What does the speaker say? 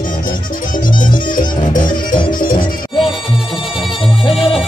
Señoras.